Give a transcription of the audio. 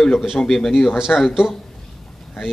Que son bienvenidos a Salto. Ahí.